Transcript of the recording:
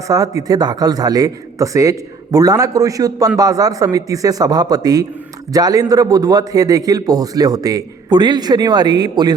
सह तिथे दाखल झाले. तसेच बुलढाणा कृषी उत्पन्न बाजार समितीचे सभापती जालिंद्र बुधवत हे देखील पोहोचले होते. पुढील शनिवारी पोलीस.